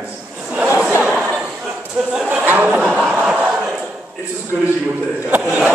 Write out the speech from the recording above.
It's as good as you would think.